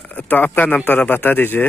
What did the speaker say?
तो आपका नाम थोड़ा बता दीजिए।